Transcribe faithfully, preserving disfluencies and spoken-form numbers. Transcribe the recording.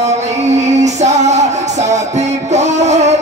ईसा सबको।